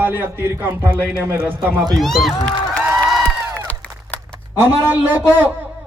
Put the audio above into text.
તીરકામઠા લઈને અમે રસ્તામાં બી ઉતરીશું. અમારા લોકો.